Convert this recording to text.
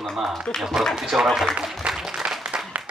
என் படம் குட்டிச்சவராக போயிருக்கும்.